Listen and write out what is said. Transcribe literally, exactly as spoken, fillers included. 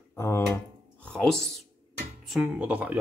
äh, raus zum, oder